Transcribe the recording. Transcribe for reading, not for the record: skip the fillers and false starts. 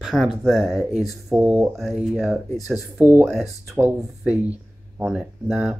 Pad there is for a, it says 4S12V on it. Now,